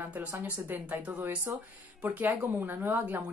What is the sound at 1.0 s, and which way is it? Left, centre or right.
Speech, right.